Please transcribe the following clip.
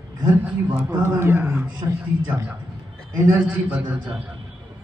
घर की वातावरण में शक्ति जाती है, एनर्जी बदल जाती है।